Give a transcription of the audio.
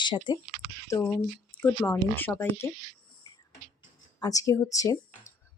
সাথে। তো good morning সবাইকে। আজকে হচ্ছে